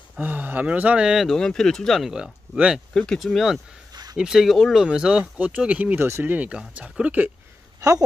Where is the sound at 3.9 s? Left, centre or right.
Right.